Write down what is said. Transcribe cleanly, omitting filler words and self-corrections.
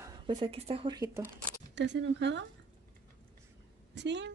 Pues aquí está Jorgito. ¿Estás enojado? ¿Sí?